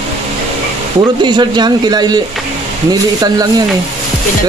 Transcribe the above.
Puro t-shirt yan, niliitan lang yan eh.